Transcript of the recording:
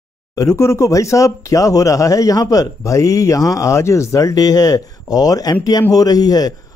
रुको रुको भाई साहब, क्या हो रहा है यहाँ पर? भाई यहाँ आज रिजल्ट डे है और MTM हो रही है।